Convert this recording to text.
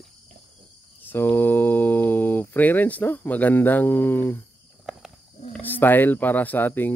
So, free range, no? Magandang style para sa ating